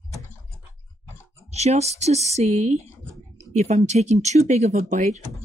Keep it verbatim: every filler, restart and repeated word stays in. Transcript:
just to see if I'm taking too big of a bite.